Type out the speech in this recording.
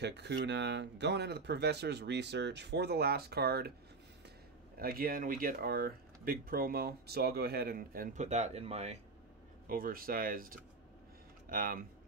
Kakuna, going into the Professor's Research for the last card. Again, we get our big promo, so I'll go ahead and put that in my oversized.